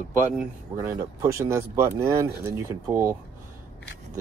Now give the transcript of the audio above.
Button, we're gonna end up pushing this button in, and then you can pull